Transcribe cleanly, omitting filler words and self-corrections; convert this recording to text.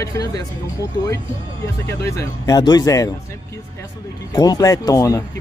A diferença dessa aqui é 1.8 e essa aqui é 2.0. É a 2.0. Eu sempre quis essa daqui, que é completona.